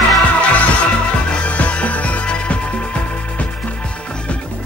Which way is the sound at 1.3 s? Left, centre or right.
Left.